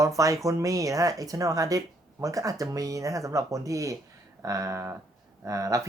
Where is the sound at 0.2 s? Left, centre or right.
Right.